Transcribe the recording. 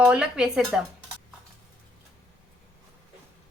బౌల్లోకి వేసేద్దాం.